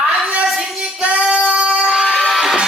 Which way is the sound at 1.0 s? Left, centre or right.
Right.